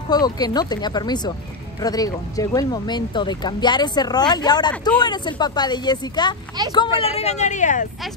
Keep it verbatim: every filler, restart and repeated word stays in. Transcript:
Juego que no tenía permiso. Rodrigo, llegó el momento de cambiar ese rol y ahora tú eres el papá de Jessica. ¿Cómo la regañarías?